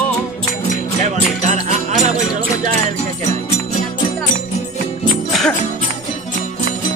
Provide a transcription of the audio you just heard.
Qué bonito. Ahora voy yo, luego ya el que queráis.